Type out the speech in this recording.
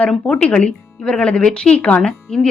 வரும் போட்டிகளில் இவர்களது வெற்றியை காண இந்திய.